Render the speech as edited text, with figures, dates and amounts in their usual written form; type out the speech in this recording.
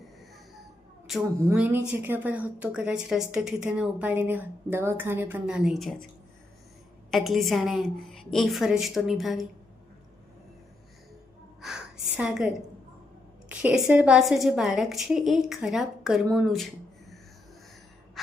જો હું એની જગ્યા પર હોત તો કદાચ રસ્તેથી તેને ઉપાડીને દવાખાને પણ ના લઈ જાત. એટલીસ્ટ એણે એ ફરજ તો નિભાવી. સાગર, કેસર પાસે જે બાળક છે એ ખરાબ કર્મોનું છે.